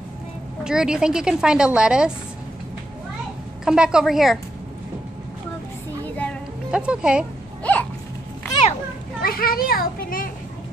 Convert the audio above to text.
Drew, do you think you can find a lettuce? What? Come back over here. Whoopsie, there. That's okay. Yeah. Ew. But how do you open it?